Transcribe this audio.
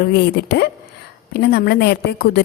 ചെയ്തിട്ട് പിന്നെ നമ്മൾ നേരത്തെ കുതിർ